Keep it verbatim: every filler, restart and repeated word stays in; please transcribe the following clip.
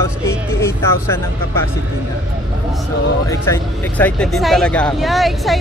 eighty-eight thousand ang capacity niya. So, excited, excited din talaga ako. Yeah, excited.